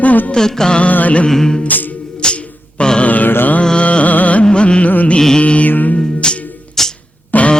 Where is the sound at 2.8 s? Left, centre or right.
Left.